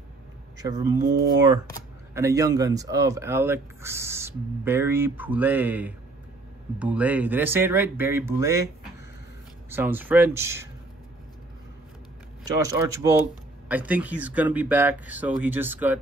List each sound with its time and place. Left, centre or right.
0.6 s speech: centre
9.7 s speech: centre
12.4 s speech: centre